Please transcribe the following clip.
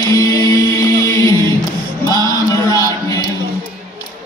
Mama, rock me.